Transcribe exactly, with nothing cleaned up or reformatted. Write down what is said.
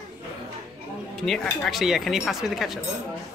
Can you, actually, yeah, can you pass me the ketchup?